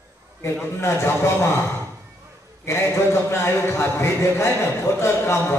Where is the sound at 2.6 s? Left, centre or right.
Left.